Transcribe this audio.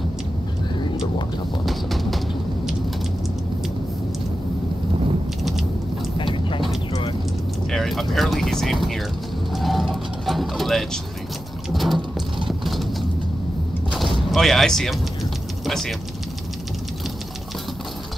They're walking up on us. Enemy tank destroyed. Apparently he's in here. Allegedly. Oh yeah, I see him. I see him.